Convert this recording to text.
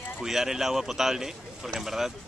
Cuidar el agua potable, porque en verdad.